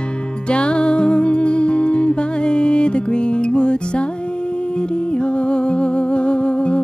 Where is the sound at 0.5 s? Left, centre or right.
Left.